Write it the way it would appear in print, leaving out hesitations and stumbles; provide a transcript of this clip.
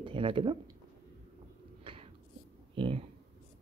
هنا كده. إيه.